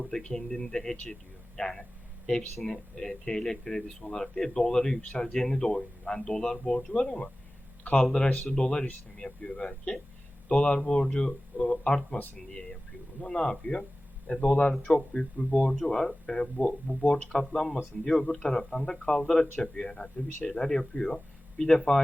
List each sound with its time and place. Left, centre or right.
0.1 s speech: centre
13.2 s speech: centre
15.7 s speech: centre